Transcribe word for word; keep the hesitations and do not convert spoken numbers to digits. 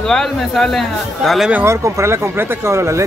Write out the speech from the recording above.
Me salen a... Sale mejor comprarla completa que solo la leche.